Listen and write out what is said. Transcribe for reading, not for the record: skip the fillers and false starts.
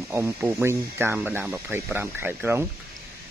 អ៊ំពូមីងតាមបណ្ដា25ខេត្តក្រុង។